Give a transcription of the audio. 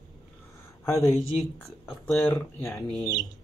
هذا يجيك الطير يعني.